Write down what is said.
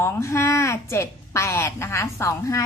2578 นะคะ